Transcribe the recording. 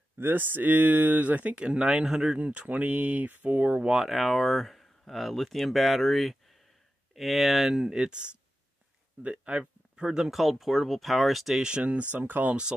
This is, I think, a 924 watt hour lithium battery, and I've heard them called portable power stations. Some call them